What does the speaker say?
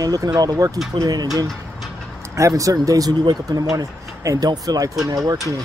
Looking at all the work you put in, and then having certain days when you wake up in the morning and don't feel like putting that work in.